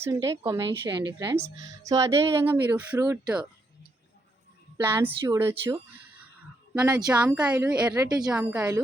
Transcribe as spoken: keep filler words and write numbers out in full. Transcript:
ఉంటే కామెంట్ చేయండి friends. So అదేవిధంగా మీరు ఫ్రూట్ ప్లాంట్స్ చూడొచ్చు. మన జామకాయలు, ఎర్రటి జామకాయలు.